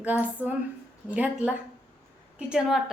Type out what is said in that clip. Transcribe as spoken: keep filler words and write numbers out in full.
घासून घेतला किचन वाटा.